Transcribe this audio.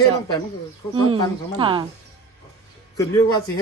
ลงไปมันก็เขาตั้งของมัน ค่ะ ขึ้นอยู่ว่าสิ